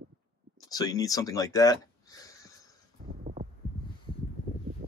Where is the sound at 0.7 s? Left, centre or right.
Centre.